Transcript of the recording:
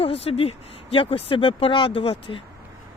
Собі якось себе порадувати.